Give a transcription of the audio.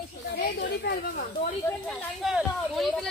এই দড়ি ফেল বাবা, দড়ি ফেললে লাইন। দড়ি ফেলে।